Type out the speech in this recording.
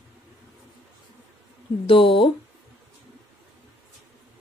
2।